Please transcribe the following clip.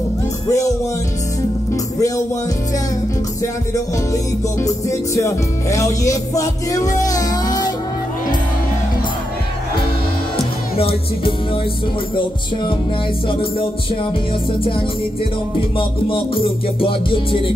Real ones, real ones, 잔 위로 올리고 부딪혀. Hell yeah, fucking right. 너의 지금 너의 숨을 처음 나의 서른도 처음이어서 당연히 때론 비먹고 먹구름 껴. But you did it.